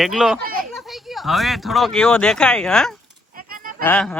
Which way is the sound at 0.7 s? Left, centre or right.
Centre.